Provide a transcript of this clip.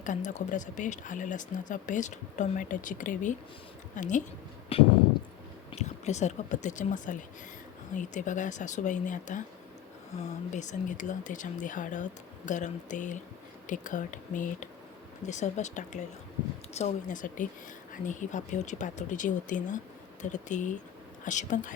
कांदा खोबऱ्याचा पेस्ट, आलं लसणाचा पेस्ट, टोमॅटोची ग्रेव्ही आणि आपले सर्व पद्धतीचे मसाले. इथे बघा, सासूबाईने आता बेसन घेतलं, त्याच्यामध्ये हळद, गरम तेल, तिखट, मीठ म्हणजे सर्वच टाकलेलं चव येण्यासाठी. आणि ही वाफेवरची पातोडी जी होती ना, तर ती अशी पण.